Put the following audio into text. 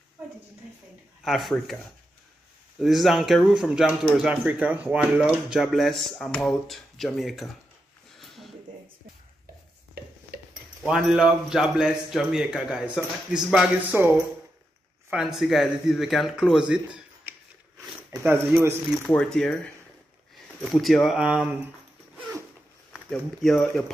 Why didn't I find Africa. So this is Ankeru from Jam Tours Africa. One love, Jah bless, I'm out, Jamaica. One love, Jah bless, Jamaica, guys. So this bag is so fancy, guys. It is, you can close it. It has a USB port here. You put your